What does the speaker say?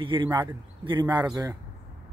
To get him out of the.